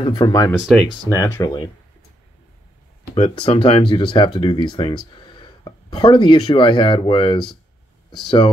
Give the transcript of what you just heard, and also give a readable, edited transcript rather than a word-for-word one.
From my mistakes, naturally. But sometimes you just have to do these things. Part of the issue I had was, so